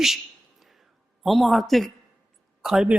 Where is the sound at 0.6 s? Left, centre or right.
Centre.